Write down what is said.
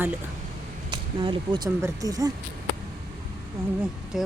நாலு பூச்சம்பருத்தியில்.